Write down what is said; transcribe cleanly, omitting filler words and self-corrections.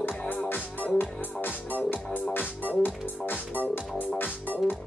(no speech)